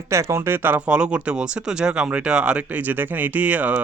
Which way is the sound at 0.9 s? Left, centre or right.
Centre.